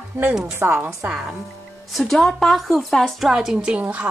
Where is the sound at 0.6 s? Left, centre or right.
Right.